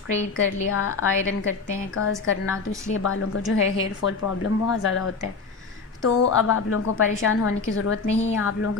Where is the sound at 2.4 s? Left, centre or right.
Centre.